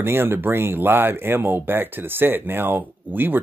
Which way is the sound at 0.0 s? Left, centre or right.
Right.